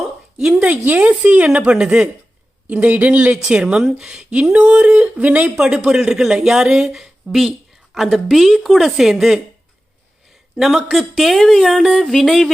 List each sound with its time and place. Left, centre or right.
0.3 s speech: centre
0.7 s speech: right; by 9.4 s centre
10.6 s speech: centre